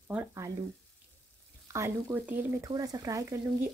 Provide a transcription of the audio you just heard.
और आलू। आलू को तेल में थोड़ा सा फ्राई कर लूँगी।